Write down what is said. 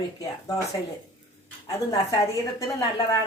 ഒഴിക്കുക ദോശയിൽ. അത് ശരീരത്തിന് നല്ലതാണ്.